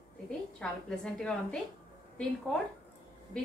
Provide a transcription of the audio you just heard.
ఇది చాలా ప్లెజెంట్గా ఉంది. దీని కోడ్.